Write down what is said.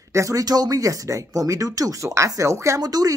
That's what he told me yesterday. Want me to do two. So I said, okay, I'm going to do these.